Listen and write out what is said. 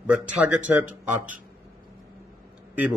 But targeted at Igbo.